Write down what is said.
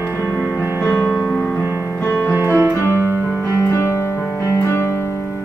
(no speech)